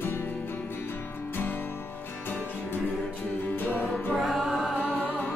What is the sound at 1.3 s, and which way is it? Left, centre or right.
Music, left.